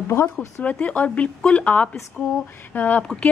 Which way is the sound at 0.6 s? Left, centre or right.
Left.